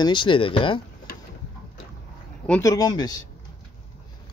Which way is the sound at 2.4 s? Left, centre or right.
Centre.